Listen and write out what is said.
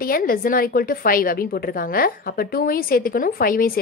N less than or equal to 5 அப்படின்னு போட்டிருக்காங்க. அப்போ 2வையும் சேர்த்துக்கணும், 5வையும்.